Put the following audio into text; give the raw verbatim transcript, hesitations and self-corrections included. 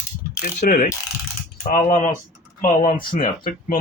geçirerek sağlam bağlantısını yaptık.